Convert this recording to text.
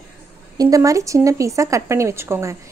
இந்த மாதிரி சின்ன பீஸாக கட் பண்ணி வச்சுக்கோங்க.